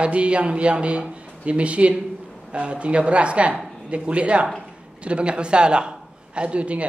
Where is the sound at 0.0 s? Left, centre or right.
Right.